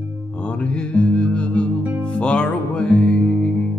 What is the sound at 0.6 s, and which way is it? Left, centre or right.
Music, centre.